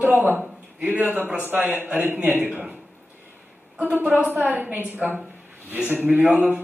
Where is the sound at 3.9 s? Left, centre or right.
Right.